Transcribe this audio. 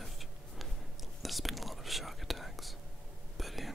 There's been a lot of shark attacks, but in